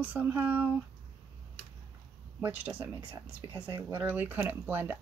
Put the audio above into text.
Somehow, which doesn't make sense because I literally couldn't blend